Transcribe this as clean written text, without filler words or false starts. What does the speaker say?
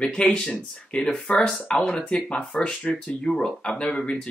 Vacations. Okay, the first, I want to take my first trip to Europe. I've never been to